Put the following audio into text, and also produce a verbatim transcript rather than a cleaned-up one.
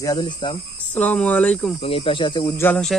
জিয়াদুল ইসলাম। আসসালামু আলাইকুম। এবং এই পাশে আছে উজ্জ্বল হোসেন।